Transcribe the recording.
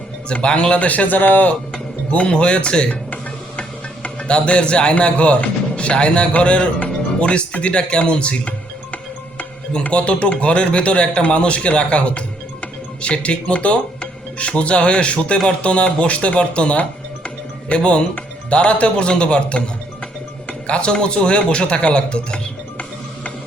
যে বাংলাদেশে যারা গুম হয়েছে তাদের যে আয়নাঘর, সে আয়নাঘরের পরিস্থিতিটা কেমন ছিল এবং কতটুক ঘরের ভেতরে একটা মানুষকে রাখা হতো। সে ঠিকমতো সোজা হয়ে শুতে পারতো না, বসতে পারতো না এবং দাঁড়াতে পর্যন্ত পারতো না, কাঁচুমুচু হয়ে বসে থাকা লাগতো তার।